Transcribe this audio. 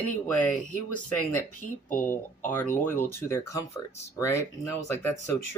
Anyway, he was saying that people are loyal to their comforts, right? And I was like, that's so true.